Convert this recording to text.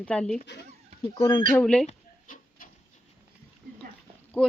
चालली. हे करून ठेवले.